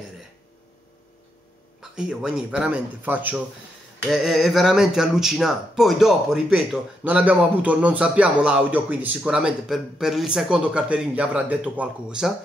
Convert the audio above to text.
Ma io, Wagni, veramente faccio... È veramente allucinante. Poi dopo, ripeto, non abbiamo avuto, non sappiamo l'audio, quindi sicuramente per il secondo cartellino gli avrà detto qualcosa.